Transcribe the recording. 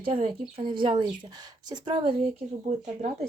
За які б ви не взялися. Всі справи, за які ви будете братися,